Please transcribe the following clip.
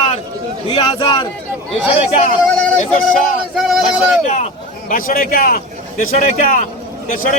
2000, 200 টাকা, 2100, 2200 টাকা, 2200 টাকা, 150 টাকা, 150।